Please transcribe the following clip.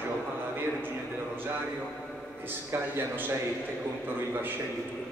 Alla Vergine del Rosario e scagliano saette contro i vascelli turchi.